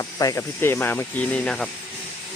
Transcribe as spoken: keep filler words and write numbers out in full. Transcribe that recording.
ไปกับพี่เต้มาเมื่อกี้นี้นะครับ